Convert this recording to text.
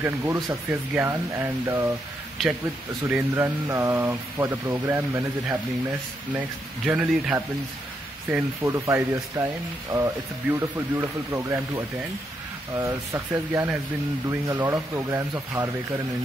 Can go to Success Gyan and check with Surendran for the program. When is it happening next? Generally it happens say in 4 to 5 years time. It's a beautiful, beautiful program to attend. Success Gyan has been doing a lot of programs of Harv Eker in India.